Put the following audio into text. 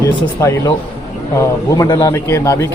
దేశ స్థాయిలో భూమండలానికే.